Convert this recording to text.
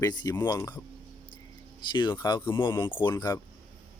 เป็นสีม่วงครับ ชื่อของเขาคือม่วงมงคลครับ